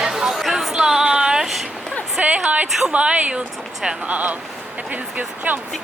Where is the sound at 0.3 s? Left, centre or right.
Centre.